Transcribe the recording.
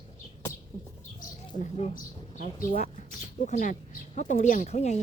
นะ ดู ขาวจั๊วะ ดูขนาด เฮาต้องเลี้ยงให้เขาใหญ่